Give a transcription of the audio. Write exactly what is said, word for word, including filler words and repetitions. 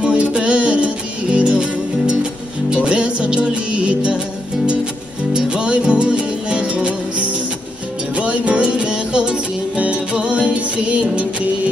Muy perdido, por eso, cholita, me voy muy lejos, me voy muy lejos y me voy sin ti.